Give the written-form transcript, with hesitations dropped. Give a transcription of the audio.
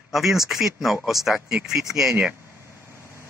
No więc kwitną, ostatnie kwitnienie.